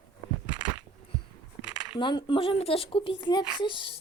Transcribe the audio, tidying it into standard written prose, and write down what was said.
Możemy też kupić lepszy.